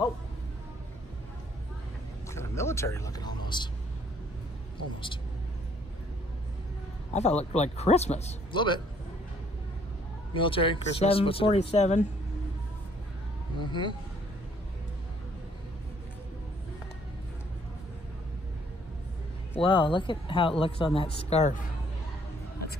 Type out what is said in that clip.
Oh. Kind of military looking almost. Almost. I thought it looked like Christmas. A little bit. Military, Christmas. 747. Mm-hmm. Wow, look at how it looks on that scarf. That's